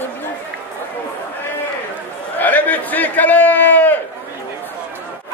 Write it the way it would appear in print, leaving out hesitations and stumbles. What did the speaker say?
Allez, Mutzig, allez!